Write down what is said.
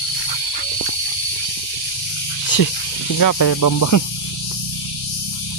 Sih, ngapa ya Bambang?